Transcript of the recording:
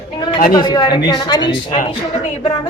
നിങ്ങൾ തന്നെ പറയൂ ആരൊക്കെയാണ്? അനീഷ് എന്റെ നെയ്ബറാണ്.